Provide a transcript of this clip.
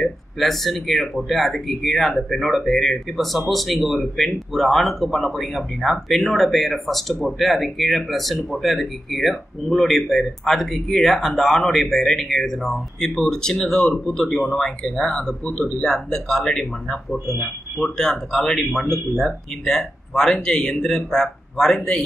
ப்ளஸ்ன்னு கீழே போட்டு அதுக்கு கீழே அந்த பெண்ணோட பெயரை எழுது. இப்போ சப்போஸ் நீங்க ஒரு பெண் ஒரு ஆணுக்கு பண்ண போறீங்க அப்படின்னா பெண்ணோட பெயரை ஃபர்ஸ்ட் போட்டு அதுக்கு கீழே ப்ளஸ்ன்னு போட்டு அதுக்கு கீழே உங்களுடைய பெயர், அதுக்கு கீழே அந்த ஆணுடைய பெயரை நீங்க எழுதணும். இப்போ ஒரு சின்னதாக ஒரு பூத்தொட்டி ஒன்று வாங்கிக்கோங்க. அந்த பூத்தொட்டியில அந்த காலடி மண்ணை போட்டுருங்க. போட்டு அந்த காலடி மண்ணுக்குள்ள இந்த வரைஞ்ச எந்திர வரைந்த